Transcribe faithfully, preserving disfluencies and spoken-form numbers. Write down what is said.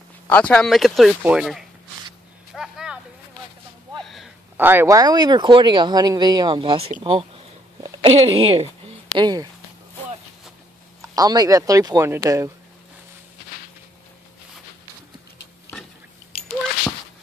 I'll try and make a three-pointer. Right now, I do anyway, because I'm a white dude. Alright, why are we recording a hunting video on basketball? In here. In here. What? I'll make that three-pointer, though. What?